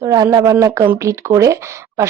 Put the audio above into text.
তো রান্না বান্না কমপ্লিট করে।